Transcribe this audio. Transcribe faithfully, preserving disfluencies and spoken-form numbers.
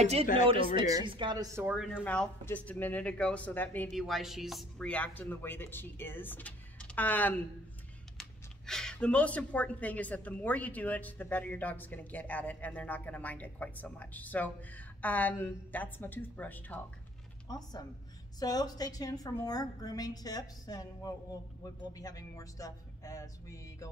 I did notice Back over here. that she's got a sore in her mouth just a minute ago, so that may be why she's reacting the way that she is. Um, the most important thing is that the more you do it, the better your dog's gonna get at it, and they're not gonna mind it quite so much. So, um, that's my toothbrush talk. Awesome. So stay tuned for more grooming tips, and we'll, we'll, we'll be having more stuff as we go.